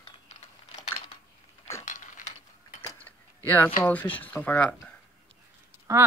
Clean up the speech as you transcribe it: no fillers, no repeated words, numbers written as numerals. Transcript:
Yeah, that's all the fishing stuff I got. Alright.